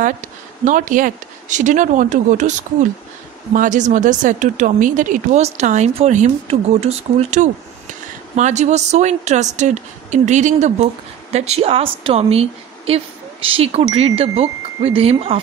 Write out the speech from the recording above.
Not yet. She did not want to go to school. Margie's mother said to Tommy that it was time for him to go to school too. Margie was so interested in reading the book that she asked Tommy if she could read the book with him.